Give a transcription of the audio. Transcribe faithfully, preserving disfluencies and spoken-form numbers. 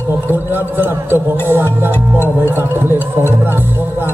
ขอบคุณครับสำหรับเจ้าของรางวัลครับมอบให้กับเพลงสอนรามของเรา